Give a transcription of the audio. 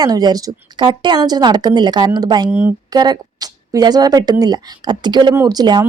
വിചാരിച്ചു. കട്ട് ചെയ്യാന്ന് വെച്ചിട്ട് നടക്കുന്നില്ല, കാരണം അത് ഭയങ്കര വിചാരിച്ച പോലെ പെട്ടുന്നില്ല. കത്തിക്ക് വല്ല മൂർച്ചില്ല. ഞാൻ.